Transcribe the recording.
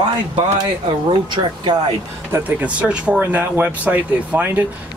Why buy a Roadtrek guide that they can search for in that website? They find it.